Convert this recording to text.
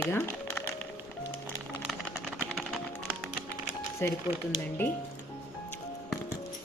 సరిపోతుందండి.